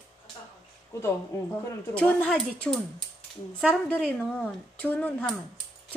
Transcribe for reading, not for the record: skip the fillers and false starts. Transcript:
그도, 응. 그럼 들어가. 준 하지, 준. 사람들이는 준은 하면.